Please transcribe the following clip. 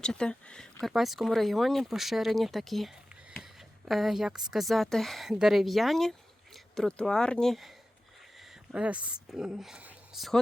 Бачите, в Карпатському районі поширені такі, як сказати, дерев'яні тротуарні.